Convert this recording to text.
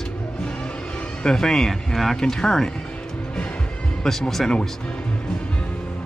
The fan, and I can turn it. Listen, what's that noise?